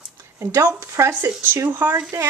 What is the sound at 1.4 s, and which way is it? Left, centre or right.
Speech, right.